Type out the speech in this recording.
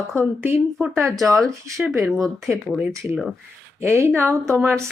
তখন 3 ফোঁটা জল হিসেবের মধ্যে পড়েছিল। এই নাও তোমার।